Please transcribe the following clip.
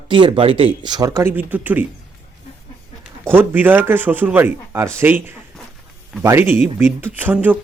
আত্মীয়ের বাড়িতেই সরকারি বিদ্যুৎ চুরি। খোদ বিধায়কের শ্বশুরবাড়ি, আর সেই বাড়িরই বিদ্যুৎ সংযোগ।